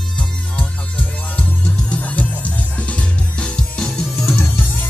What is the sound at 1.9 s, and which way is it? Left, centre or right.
Music, left.